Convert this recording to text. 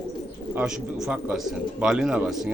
Ha şu bir ufak kalsın. Balina kalsın.